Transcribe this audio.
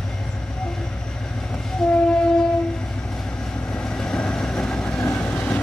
(no speech)